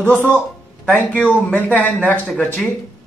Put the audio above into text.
तो दोस्तों thank you, मिलते हैं नेक्स्ट एक अच्छी।